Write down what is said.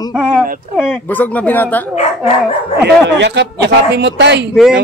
Busog na binata. Ayan, yakapin mo, tay.